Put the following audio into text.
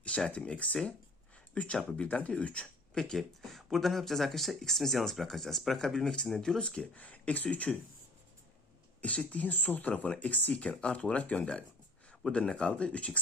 İşaretim eksi. 3 çarpı 1'den de 3. Peki burada ne yapacağız arkadaşlar? X'imizi yalnız bırakacağız. Bırakabilmek için de diyoruz ki eksi 3'ü eşitliğin sol tarafına eksi iken artı olarak gönderdim. Burada ne kaldı? 3x.